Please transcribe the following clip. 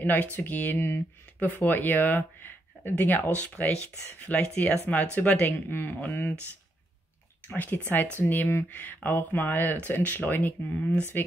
In euch zu gehen, bevor ihr Dinge aussprecht, vielleicht sie erstmal zu überdenken und euch die Zeit zu nehmen, auch mal zu entschleunigen. Deswegen.